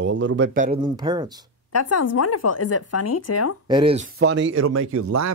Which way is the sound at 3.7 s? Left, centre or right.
Centre.